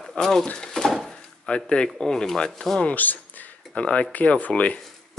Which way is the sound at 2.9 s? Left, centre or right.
Left.